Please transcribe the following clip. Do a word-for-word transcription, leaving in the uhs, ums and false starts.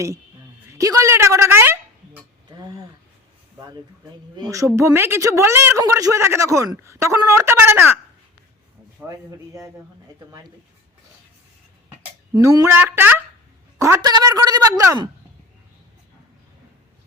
কি করলি এটা গোটা গায়ে? মুখটা বালু ঢুকাই নিবে। অসভ্য মেয়ে, কিছু বললেই এরকম করে শুয়ে থাকে, তখন তখন ও নড়তে পারে না। ভয় ধরি যায় তখন, এই তো মারবে। নোংরা একটা, ঘর থেকে বের করে দিব একদম।